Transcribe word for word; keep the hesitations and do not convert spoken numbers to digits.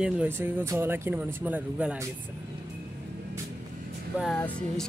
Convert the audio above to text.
Change भइसकेको छ होला, किनभने चाहिँ मलाई रुगा लागेको छ। बास यो।